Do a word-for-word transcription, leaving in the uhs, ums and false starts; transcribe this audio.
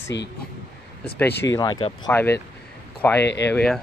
Seat, especially like a private, quiet area.